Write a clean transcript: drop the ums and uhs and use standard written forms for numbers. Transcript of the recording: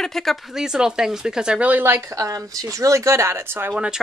To pick up these little things because I really like, she's really good at it, so I want to try.